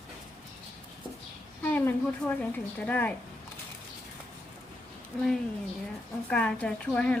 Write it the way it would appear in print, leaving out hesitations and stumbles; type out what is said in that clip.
ให้มันทั่วๆถึงจะได้ ไม่เดี๋ยวตรงกลางจะช่วยให้